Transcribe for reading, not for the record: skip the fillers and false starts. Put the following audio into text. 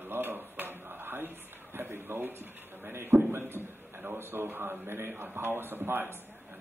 A lot of heights, heavy loads, and many equipment, and also many power supplies. And